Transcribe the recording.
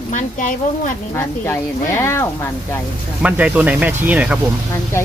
มั่นใจบ่งวดนี้ มั่นใจแล้วมั่นใจ มั่นใจตัวไหนแม่ชี้หน่อยครับผม มั่นใจ